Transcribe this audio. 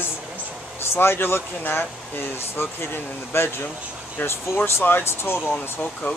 The slide you're looking at is located in the bedroom. There's 4 slides total on this whole coach.